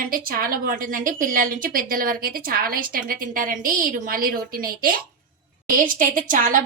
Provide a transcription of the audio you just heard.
అంటే చాలా బాగుంటుందండి. పిల్లల నుంచి పెద్దల వరకు అయితే చాలా ఇష్టంగా తింటారండి ఈ రుమాలి రోటీని అయితే. టేస్ట్ అయితే చాలా.